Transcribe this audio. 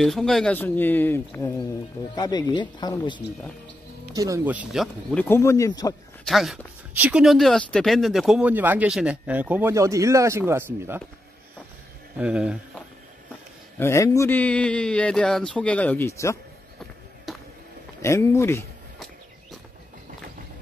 송가인 가수님 그 까베기 파는 곳입니다. 하시는 곳이죠. 우리 고모님 19년도에 왔을 때 뵀는데 고모님 안 계시네. 고모님 어디 일 나가신 것 같습니다. 앵무리에 대한 소개가 여기 있죠. 앵무리.